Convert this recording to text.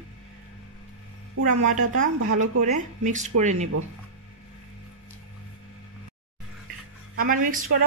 পুরা ময়দাটা ভালো করে মিক্সড করে নিব। আমার মিক্সড করা